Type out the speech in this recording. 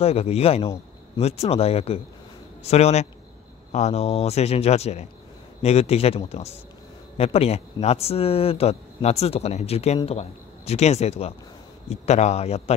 大学以外の6つの大学、それをね、青春18でね、巡っていきたいと思ってます。やっぱりね、夏とかね、受験とかね、受験生とか行ったら、やっぱ